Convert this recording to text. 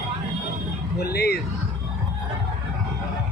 Police.